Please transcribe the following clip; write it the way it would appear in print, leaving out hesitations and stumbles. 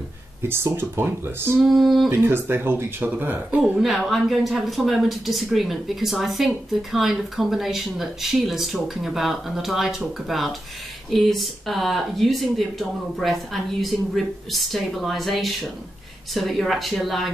it's sort of pointless because they hold each other back. Oh, no, I'm going to have a little moment of disagreement, because I think the kind of combination that Sheila's talking about and that I talk about is using the abdominal breath and using rib stabilisation, so that you're actually allowing